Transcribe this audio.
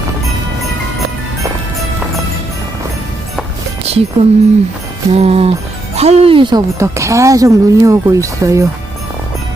지금 화요일서부터 계속 눈이 오고 있어요.